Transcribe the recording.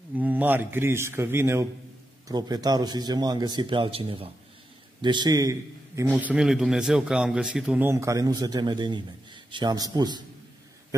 Mari griji că vine proprietarul și zice, mă, am găsit pe altcineva. Deși îi mulțumim lui Dumnezeu că am găsit un om care nu se teme de nimeni. Și am spus,